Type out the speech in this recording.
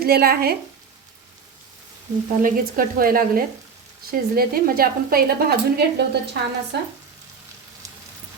शिजलेलं आहे. आता लगेच कट व्हायला लागलेत, शिजले ते. म्हणजे आपण पहिलं भाजून घेतलं होतं छान असं.